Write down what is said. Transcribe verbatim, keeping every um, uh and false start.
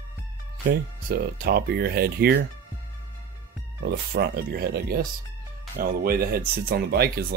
Okay, so top of your head here, or the front of your head, I guess. Now the way the head sits on the bike is